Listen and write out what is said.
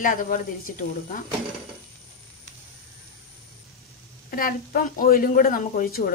എല്ലാം അതുപോലെ തിരിച്ചിട്ട് കൊടുക്കാം. ഒരല്പം ഓയിലും കൂടെ നമുക്ക് ഒഴിച്ചു കൊടുക്കാം.